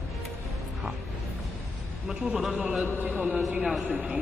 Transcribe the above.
好。那么出手的时候呢，机头呢尽量水平。